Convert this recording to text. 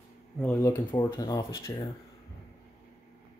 Really looking forward to an office chair.